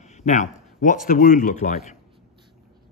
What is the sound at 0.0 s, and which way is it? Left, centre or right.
Speech, centre.